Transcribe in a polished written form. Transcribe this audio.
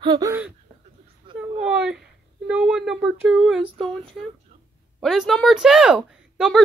Why? You know what number 2 is, don't you? What is number 2? Number